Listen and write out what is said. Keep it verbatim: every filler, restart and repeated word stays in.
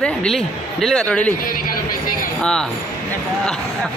ఢిల్లీ ఢిల్లీ కదా ఢిల్లీ.